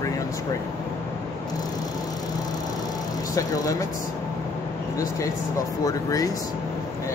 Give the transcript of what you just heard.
On the screen. You set your limits. In this case, it's about 4 degrees. And